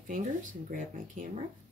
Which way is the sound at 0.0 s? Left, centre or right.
Right.